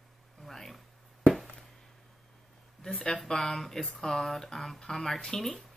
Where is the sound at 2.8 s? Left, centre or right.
Centre.